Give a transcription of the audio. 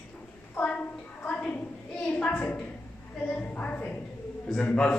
Continue. Perfect. Present perfect. Present.